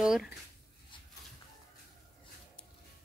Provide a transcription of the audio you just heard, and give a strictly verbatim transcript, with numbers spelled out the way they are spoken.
Logra.